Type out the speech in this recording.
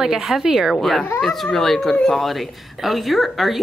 Like a heavier one. Yeah, it's really good quality. Oh, are you?